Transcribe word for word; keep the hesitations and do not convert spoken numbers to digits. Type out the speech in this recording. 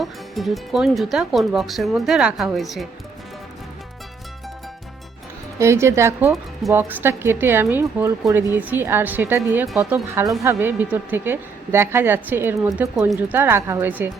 কোন জুতা কোন বক্সের মধ্যে রাখা হয়েছে। এই যে দেখো, বক্সটা কেটে আমি হোল করে দিয়েছি, আর সেটা দিয়ে কত ভালোভাবে ভিতর থেকে দেখা যাচ্ছে এর মধ্যে কোন জুতা রাখা হয়েছে।